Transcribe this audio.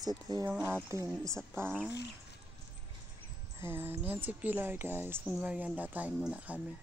Ito yung ating isa pa. Ayan, yan si Pilar, guys. Magmerienda time muna kami.